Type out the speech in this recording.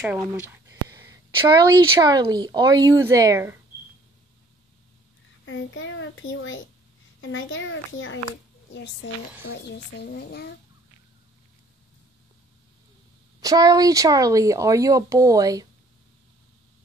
Try one more time. Charlie, Charlie, are you there? Are you gonna repeat what? Am I gonna repeat what you're saying right now? Charlie, Charlie, are you a boy?